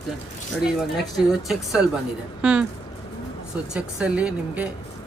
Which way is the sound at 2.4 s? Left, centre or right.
Centre.